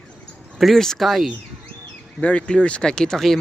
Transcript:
Clear sky. Very clear sky. Kita kayo.